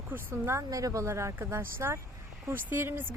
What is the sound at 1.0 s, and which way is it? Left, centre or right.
Speech, right.